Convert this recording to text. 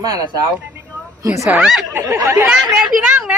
มาละสาว สาว พี่นางแม่พี่นางแม่